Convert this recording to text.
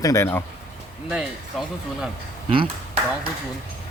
จังไดนะเอา ได้200ครับ หืม 200